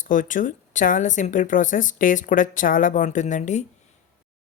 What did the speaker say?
చాలా simple process, taste కూడా చాలా బాగుంటుందండి.